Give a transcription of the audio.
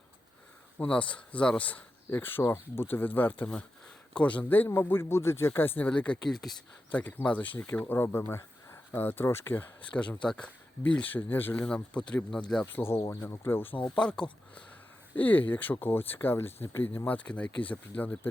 У нас зараз, якщо бути відвертими, кожен день, мабуть, буде якась невелика кількість, так як маточників робимо трошки, скажімо так, більше, ніж нам потрібно для обслуговування нуклеусного парку. І якщо кого цікавлять неплідні матки на якийсь определений період.